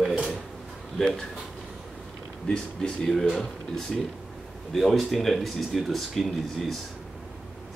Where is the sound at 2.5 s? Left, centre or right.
Centre.